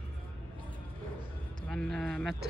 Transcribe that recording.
طبعا مع.